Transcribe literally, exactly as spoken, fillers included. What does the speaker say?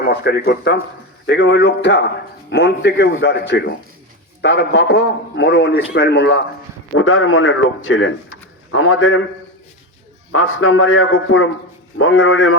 মস্কারি করতাম। লেকিন ওই লোকটা মন থেকে উদার ছিল। তার বাবা মরহুম ইসমাইল মোল্লা উদার মনের লোক ছিলেন। আমাদের পাঁচ নম্বর ইয়াকুবপুর বঙ্গের।